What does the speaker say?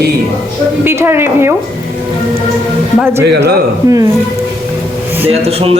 পিঠার রিভিউ। ভাজি হয়ে গেল। এত সুন্দর।